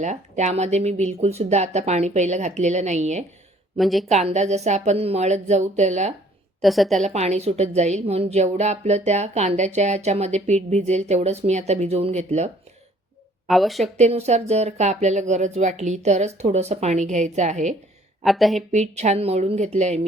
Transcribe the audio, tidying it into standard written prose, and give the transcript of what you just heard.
त्यामध्ये मी बिलकुलसुद्धा आता पाणी पहिलं घातलेलं नाही आहे. म्हणजे कांदा जसा आपण मळत जाऊ त्याला तसं त्याला पाणी सुटत जाईल, म्हणून जेवढं आपलं त्या कांद्याच्या ह्याच्यामध्ये पीठ भिजेल तेवढंच मी आता भिजवून घेतलं. आवश्यकतेनुसार जर का आपल्याला गरज वाटली तरच थोडंसं पाणी घ्यायचं आहे. आता हे पीठ छान मळून घेतलं आहे मी.